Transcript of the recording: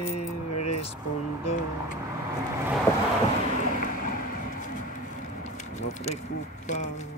Respondo: No preocupa.